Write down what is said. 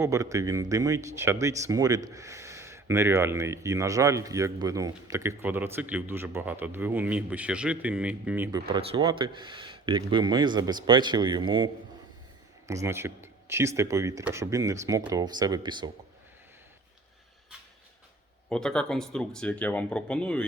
Оберти, він димить, чадить, сморід нереальний. І, на жаль, якби, ну, таких квадроциклів дуже багато. Двигун міг би ще жити, міг би працювати, якби ми забезпечили йому, значить, чисте повітря, щоб він не всмоктував в себе пісок. Отака конструкція, як я вам пропоную.